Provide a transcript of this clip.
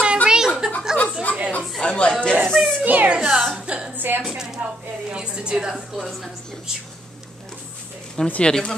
My ring. Oh, I'm like this. Here. Yeah. Sam's going to help Eddie. I used to do that with clothes when I was a kid. Let me see Eddie.